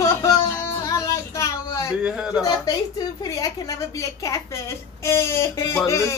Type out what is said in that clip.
I like that one. Do you hear that? She said, face too pretty, I can never be a catfish. Hey. But listen.